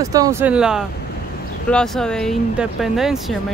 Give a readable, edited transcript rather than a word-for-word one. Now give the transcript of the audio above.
Estamos en la Plaza de Independencia.